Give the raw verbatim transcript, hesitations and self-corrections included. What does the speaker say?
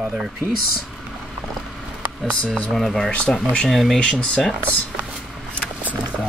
Father Peace. This is one of our stop motion animation sets. With